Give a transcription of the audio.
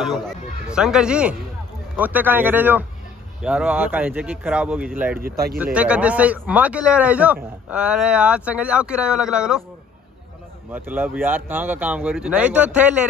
शंकर जी ओते काई करे जो यार आ काई छे कि खराब होगी लाइट जितना की ले ते कदे से मां के ले रहे जो। अरे आज शंकर जी आओ किराया अलग लग लो। मतलब यार कहां का काम करूं नहीं तो थे ले।